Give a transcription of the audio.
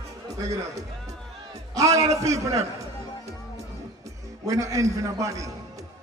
Take it up. All of the people them. We not envy nobody.